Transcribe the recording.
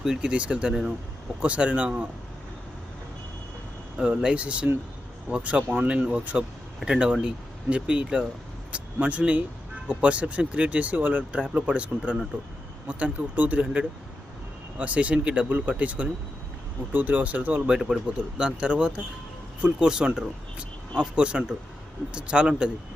స్పీడ్కి తీసుకెళ్తాను నేను. ఒక్కసారి నా live session workshop, online workshop attend అవ్వండి అని చెప్పి ఇట్లా మనుషుల్ని ఒక పర్సెప్షన్ క్రియేట్ చేసి వాళ్ళ ట్రాప్లో పడేసుకుంటారు అన్నట్టు. మొత్తానికి ఒక 200-300 ఆ సెషన్కి డబ్బులు కట్టించుకొని ఒక 2-3 అవర్స్ తర్వాత వాళ్ళు బయటపడిపోతారు. దాని తర్వాత ఫుల్ కోర్సు అంటారు, హాఫ్ కోర్స్ అంటారు, చాలా ఉంటుంది.